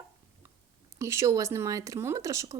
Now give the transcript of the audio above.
Якщо у вас немає термометра, шоколад.